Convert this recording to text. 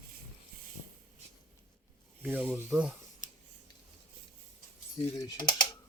Miyamız da iyileşir.